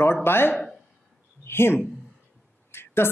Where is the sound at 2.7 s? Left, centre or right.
Left.